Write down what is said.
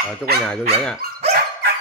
Rồi chúc cả nhà vui vẻ nha.